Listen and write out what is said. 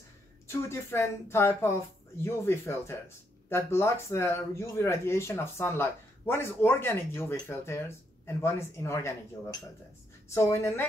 Two different type of UV filters that blocks the UV radiation of sunlight. One is organic UV filters and one is inorganic UV filters. So in the next